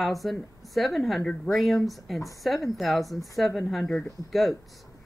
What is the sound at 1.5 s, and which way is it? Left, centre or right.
Speech, centre.